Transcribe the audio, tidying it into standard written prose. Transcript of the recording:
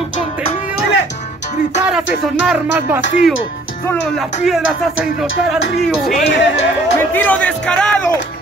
Contenido. Gritar hace sonar más vacío. Solo las piedras hacen brotar al río. Sí. Mentiro descarado.